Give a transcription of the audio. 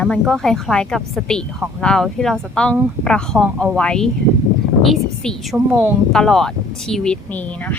มันก็คล้ายๆกับสติของเราที่เราจะต้องประคองเอาไว้ 24 ชั่วโมงตลอดชีวิตนี้นะคะ